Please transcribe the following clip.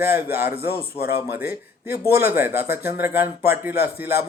आर्जव स्वरामध्ये ते बोलत आहेत. आता चंद्रकांत पाटील असतील.